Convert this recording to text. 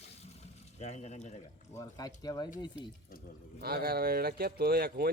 বল কাটতে ভাই দিয়েছি। আগার এটা কে তো এক।